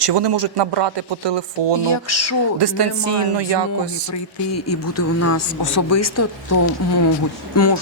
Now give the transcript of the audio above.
Чи вони можуть набрати по телефону? Якщо дистанційно не мають змоги якось? прийти і бути у нас особисто, то можуть.